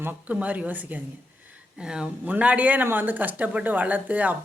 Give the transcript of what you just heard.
மக்கு மாதிரி யோசிக்காதீங்க. முன்னாடியே நம்ம வந்து கஷ்டப்பட்டு வளர்த்து.